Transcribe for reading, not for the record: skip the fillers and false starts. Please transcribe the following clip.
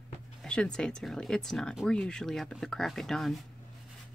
I shouldn't say it's early. It's not. We're usually up at the crack of dawn.